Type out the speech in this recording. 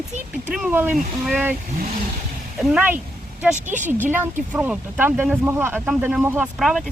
Підтримували найтяжкіші ділянки фронту, там, де не могла справитися.